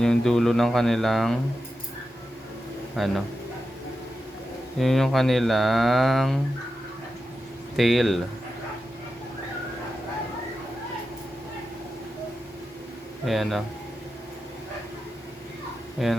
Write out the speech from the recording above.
Yung dulo ng kanilang ano, yun yung kanilang tail. Ayan o. Ayan.